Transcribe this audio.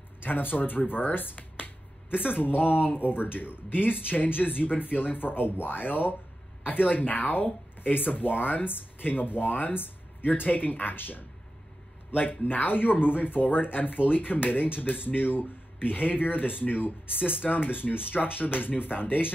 Ten of Swords reverse. This is long overdue. These changes you've been feeling for a while. I feel like now, Ace of Wands, King of Wands, you're taking action. Like now you are moving forward and fully committing to this new behavior, this new system, this new structure, this new foundation.